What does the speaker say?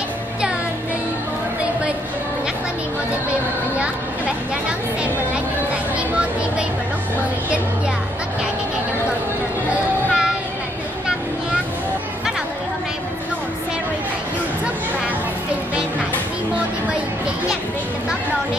Trên Nimo TV. Mình nhắc tới Nimo TV mình mới nhớ. Các bạn hãy nhớ đón xem mình livestream tại Nimo TV vào lúc 19 giờ tất cả các ngày trong tuần, trừ thứ hai và thứ năm nha. Bắt đầu từ ngày hôm nay mình sẽ có một series tại YouTube và một event tại Nimo TV chỉ dành riêng cho top donate.